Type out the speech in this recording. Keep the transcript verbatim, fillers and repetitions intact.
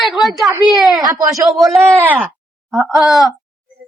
એકલો જ કાફી હે. આ પશો બોલે. અ.